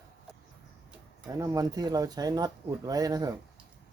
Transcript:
สายน้ำมันที่เราใช้น็อตอุดไว้นะครับ